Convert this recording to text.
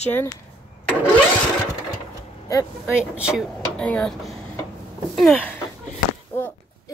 Wait, shoot, hang on. Well,